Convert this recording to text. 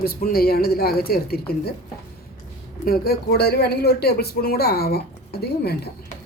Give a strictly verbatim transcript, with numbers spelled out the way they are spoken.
Spoon നെയ്യാണ് ഇതിലാകെ ചേർത്തിരിക്കുന്നത്. നിങ്ങൾക്ക് കൂടുതൽ വേണമെങ്കിൽ ഒരു ടേബിൾ സ്പൂണും കൂടെ ആവാം, അധികം വേണ്ട.